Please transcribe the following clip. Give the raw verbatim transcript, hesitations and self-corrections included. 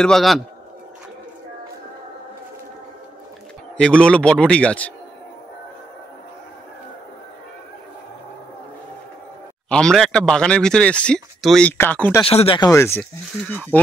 বাগান। এগুলো হলো বটবটি গাছ। আমরা একটা বাগানের ভিতরে এসেছি, তো এই কাকুটার সাথে দেখা হয়েছে।